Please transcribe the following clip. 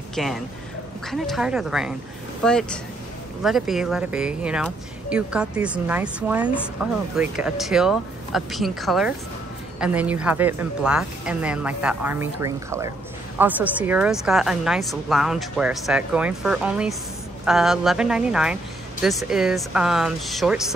Again, I'm kind of tired of the rain, but let it be, let it be, you know. You've got these nice ones, oh, like a teal, a pink color, and then you have it in black, and then like that army green color. Also, Sierra's got a nice loungewear set going for only $11.99. This is short